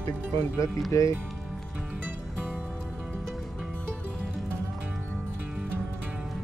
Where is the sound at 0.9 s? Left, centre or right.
Left.